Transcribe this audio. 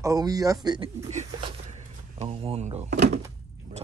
Oh, me, I fit. I don't want them though.